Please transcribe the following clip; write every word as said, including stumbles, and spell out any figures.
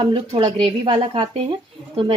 हम लोग थोड़ा ग्रेवी वाला खाते हैं तो मैं।